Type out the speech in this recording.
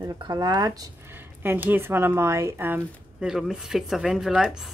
Little collage. And here's one of my little misfits of envelopes.